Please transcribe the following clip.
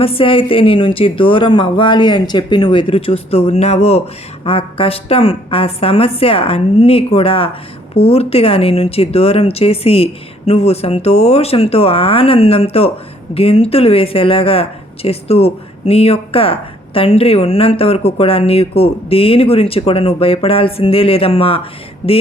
సమస్య అయితే నీ నుంచి దూరం అవ్వాలి అని చెప్పి నువ్వు ఎదురు చూస్తూ ఉన్నావో ఆ కష్టం, ఆ సమస్య అన్నీ కూడా పూర్తిగా నీ నుంచి దూరం చేసి నువ్వు సంతోషంతో ఆనందంతో గెంతులు వేసేలాగా చేస్తూ నీ యొక్క తండ్రి ఉన్నంత వరకు కూడా నీకు దేని గురించి కూడా నువ్వు భయపడాల్సిందే లేదమ్మా.